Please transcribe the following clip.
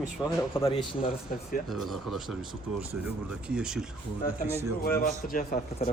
Var o kadar yeşilin arasında siyah. Evet arkadaşlar, Yusuf doğru söylüyor. Buradaki yeşil, buradaki Zaten mecbur siyah. boya bastıracağız arka tarafı.